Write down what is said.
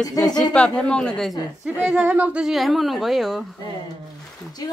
집밥 해먹는 대신 집에서 해먹듯이 해먹는 거예요. 네.